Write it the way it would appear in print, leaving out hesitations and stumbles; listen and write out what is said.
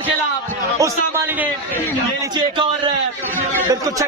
खेला उसामा अली ने। ये लीजिए एक और बिल्कुल।